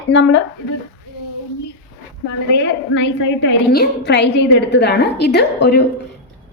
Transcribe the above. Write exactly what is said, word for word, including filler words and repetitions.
നമ്മൾ ഇത് ഉള്ളി വളരെ നൈസായിട്ട് അരിഞ്ഞ് ഫ്രൈ ചെയ്തെടുത്തതാണ്. ഇത് ഒരു.